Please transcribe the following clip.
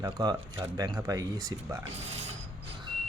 แล้วก็หยอดแบงค์เข้าไป 20 บาท